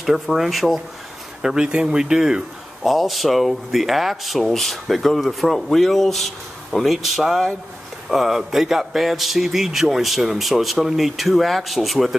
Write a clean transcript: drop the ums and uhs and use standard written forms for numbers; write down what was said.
Differential, everything we do. Also, the axles that go to the front wheels on each side, they got bad CV joints in them, so it's going to need two axles with it.